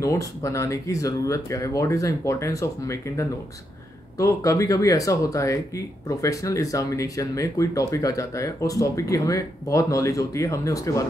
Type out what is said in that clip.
Notes बनाने की ज़रूरत क्या है, what is the importance of making the notes. तो कभी कभी ऐसा होता है कि प्रोफेशनल एग्जामिनेशन में कोई टॉपिक आ जाता है और उस टॉपिक की हमें बहुत नॉलेज होती है, हमने उसके बारे